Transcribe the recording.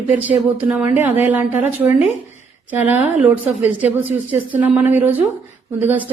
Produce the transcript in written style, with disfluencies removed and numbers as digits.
Prepare చేయబోతున్నామండి. అదే ఎలా అంటారా చూడండి, చాలా loads of vegetables use చేస్తున్నాం మనం ఈరోజు. ముందుగా.